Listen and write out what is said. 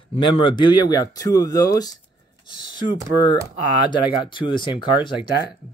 Memorabilia, we have two of those. Super odd that I got two of the same cards like that.